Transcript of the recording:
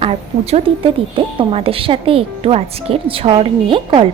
আর পুজো দিতে দিতে তোমাদের সাথে একটু আজকের ঝড় নিয়ে গল্প।